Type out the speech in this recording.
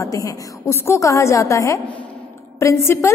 आते हैं, उसको कहा जाता है प्रिंसिपल।